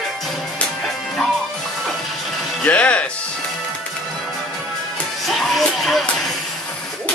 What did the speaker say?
Yes!